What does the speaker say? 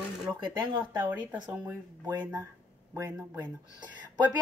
Los que tengo hasta ahorita son muy buenas, bueno. Pues bien.